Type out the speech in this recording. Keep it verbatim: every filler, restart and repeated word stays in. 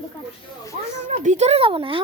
এখন আমরা ভিতরে যাবো না।